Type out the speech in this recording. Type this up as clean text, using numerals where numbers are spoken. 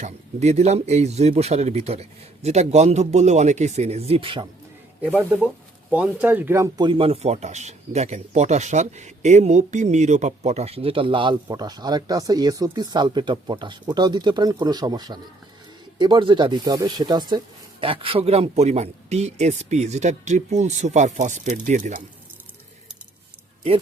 দিয়ে দিলাম এই জৈব সারের ভিতরে, যেটা গন্ধব বললে অনেকেই চেনে, জিপসাম। এবার দেব 50 গ্রাম পরিমাণ পটাশ। দেখেন potash sir MOP muriate of potash, যেটা লাল পটাশ। আর একটা আছে SOP sulphate of potash, ওটাও দিতে পারেন, কোনো সমস্যা নেই। এবার যেটা দিতে হবে সেটা হচ্ছে 100 গ্রাম পরিমাণ TSP, যেটা triple super phosphate দিয়ে দিলাম। এর।